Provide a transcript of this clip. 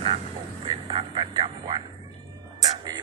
นาคปกเป็นพระประจำวัน นะมี